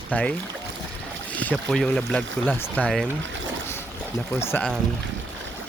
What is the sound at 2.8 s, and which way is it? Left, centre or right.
Speech, left.